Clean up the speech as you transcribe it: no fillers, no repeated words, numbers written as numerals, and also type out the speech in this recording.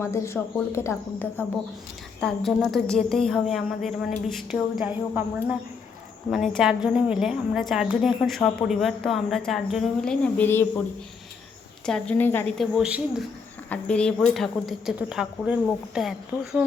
তোমাদের সকলকে ঠাকুর দেখাবো, তার জন্য তো যেতেই হবে আমাদের, মানে বৃষ্টি হোক যাই হোক, আমরা না মানে চারজনে মিলে, আমরা চারজনে এখন সপরিবার, তো আমরা চারজনে মিলেই না বেরিয়ে পড়ি। চারজনে গাড়িতে বসি আর বেরিয়ে পড়ি ঠাকুর দেখতে। তো ঠাকুরের মুখটা এত সুন্দর।